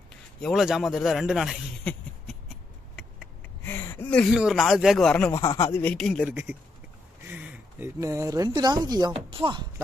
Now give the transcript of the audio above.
எவ்வளோ ஜாமான் தெரியுதா? 2 நாளைக்கு. இன்னும் ஒரு 4 பேக்கு வரணுமா? அது வெயிட்டிங்கில் இருக்குது. என்ன 2 நாளைக்கு? எப்பா.